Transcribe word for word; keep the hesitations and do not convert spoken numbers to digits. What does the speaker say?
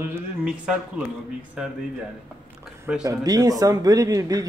Önce değil, mikser kullanıyor. Bilgisayar değil yani. kırk beş tane Ya bir insan şey bağlıyor. böyle bir.